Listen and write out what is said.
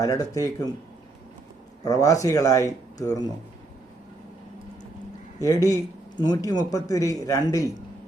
പലയിടത്തേക്കും പ്രവാസികളായി തീർന്നു. AD 132-ൽ.